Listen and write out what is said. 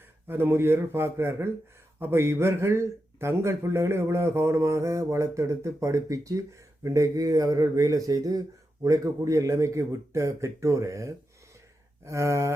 அந்த முதியவர்கள் பார்க்கிறார்கள். அப்போ இவர்கள் தங்கள் பிள்ளைகளை எவ்வளோ கவனமாக வளர்த்தெடுத்து படிப்பித்து இன்றைக்கு அவர்கள் வேலை செய்து உழைக்கக்கூடிய நிலைமைக்கு விட்ட பெற்றோரை.